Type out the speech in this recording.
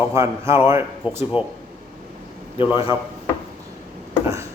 2566 เรียบร้อยครับ